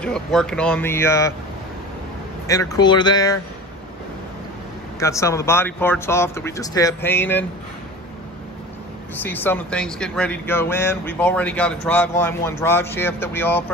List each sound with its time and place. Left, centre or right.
0.0 s speech: centre
2.4 s speech: centre
5.0 s speech: centre
9.2 s speech: centre